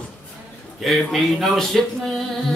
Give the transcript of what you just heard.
There be no sickness.